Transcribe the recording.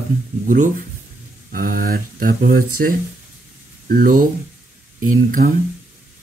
Group, আর তারপর হচ্ছে low income.